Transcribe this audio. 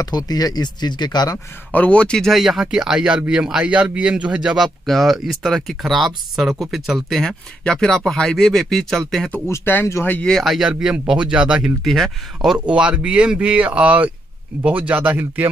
होती है इस चीज़ के कारण। और वो चीज़ है यहाँ की IRBM। IRBM जो है जब आप इस तरह की ख़राब सड़कों पे चलते हैं या फिर आप हाईवे पे भी चलते हैं तो उस टाइम जो है ये IRBM बहुत ज़्यादा हिलती है और ORVM भी बहुत ज़्यादा हिलती है।